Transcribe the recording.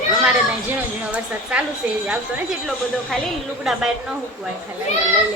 અમારે ત્યાં ઝીણો ઝીણો વરસાદ ચાલુ છે, આવતો નથી એટલો બધો, ખાલી લુગડા બહાર ન હુકવાય, ખાલી અંદર લઈ.